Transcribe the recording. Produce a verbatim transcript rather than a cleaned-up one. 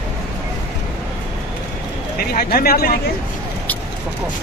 मेरी height ma'am यहाँ पे देखिए।